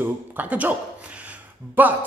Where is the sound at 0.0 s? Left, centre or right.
Right.